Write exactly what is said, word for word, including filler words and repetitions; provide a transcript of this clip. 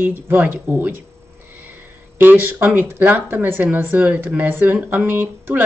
Így vagy úgy. És amit láttam ezen a zöld mezőn, ami